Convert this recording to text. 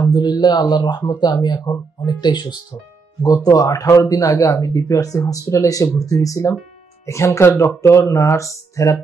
আলহামদুলিল্লাহ, আল্লাহর রহমতে আমি এখন অনেকটাই সুস্থ। গত 18 দিন আগে আমি ডিপিআরসি হসপিটালে এসে ভর্তি হয়েছিলাম। এখানকার doctor, nurse, therapy.